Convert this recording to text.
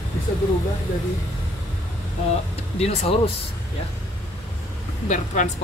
Bisa berubah jadi dinosaurus ya, bertransformasi.